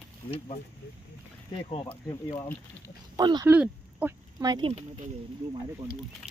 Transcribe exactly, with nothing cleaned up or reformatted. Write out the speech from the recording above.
ลึกปะ เท่คอปะเทียมเอวอ่ะ โอ้ยลื่นโอ้ยไม้ทิ่ม ทำไมตัวใหญ่ดูหมายได้ก่อนดู